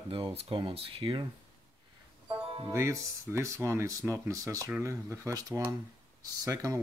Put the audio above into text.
Those commands here. This one is not necessarily the first one. Second.